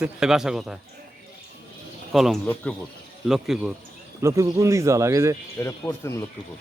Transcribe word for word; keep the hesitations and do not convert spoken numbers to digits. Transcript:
বাসা কোথায়? কলম। লক্ষ্মীপুর। লক্ষ্মীপুর। লক্ষ্মীপুর কোন দিক যাওয়া লাগে যে? এটা পশ্চিম লক্ষ্মীপুর।